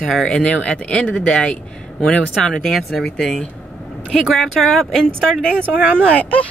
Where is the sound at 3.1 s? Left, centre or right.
Centre.